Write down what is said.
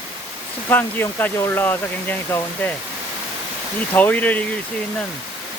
습한 기온까지 올라와서 굉장히 더운데 이 더위를 이길 수 있는